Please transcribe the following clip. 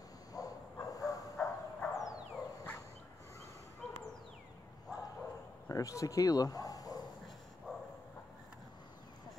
There's Tequila.